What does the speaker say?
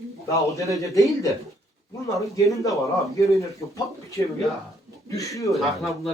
Daha o derece değil de bunların geninde var abi. Yere inerken pat bir çeviriyor. Ya Düşüyor yani. Takla bunlar.